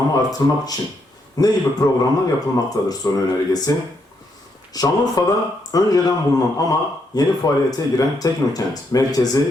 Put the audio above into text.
Artırmak için ne gibi programlar yapılmaktadır soru önergesi. Şanlıurfa'da önceden bulunan ama yeni faaliyete giren Teknokent merkezi